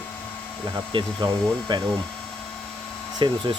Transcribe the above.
นะครับ 72 โวลต์ 8 โอห์ม เส้น